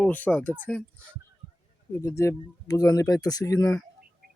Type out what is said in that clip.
উঁচা, দেখছেন? এটা দিয়ে বোঝানি পাইতেছে কিনা।